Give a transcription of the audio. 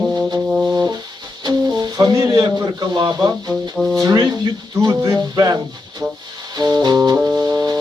Фамілія Перкалаба. Tribute to the Band.